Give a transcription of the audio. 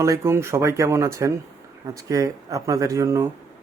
আলাইকুম, সবাই কেমন আছেন? আজকে আপনাদের জন্য